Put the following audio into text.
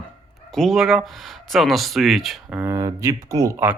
кулера. Це у нас стоїть Deepcool.